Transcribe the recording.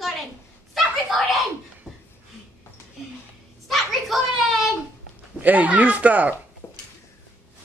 Recording. Stop recording! Stop recording! Hey, you stop.